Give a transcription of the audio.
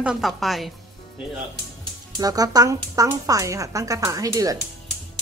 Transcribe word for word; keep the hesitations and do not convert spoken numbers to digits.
ตอนต่อไป นี่อ่ะ แล้วก็ตั้งตั้งไฟค่ะ ตั้งกระทะให้เดือด